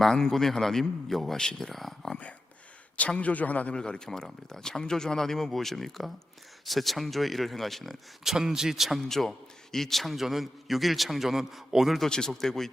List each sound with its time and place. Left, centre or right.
0.0 s a man's voice: centre
3.2 s a man's voice: left
3.8 s a man's voice: centre
8.2 s a man's voice: centre
11.9 s speech: centre